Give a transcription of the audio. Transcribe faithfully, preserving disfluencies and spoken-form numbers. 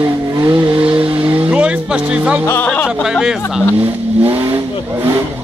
Jo, ispašće iz auta sreća pa je vezan.